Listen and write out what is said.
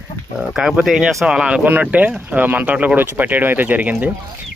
కాకపోతే ఏం చేస్తాం, అలా అనుకున్నట్టే మన తోటలో కూడా వచ్చి పట్టేయడం అయితే జరిగింది.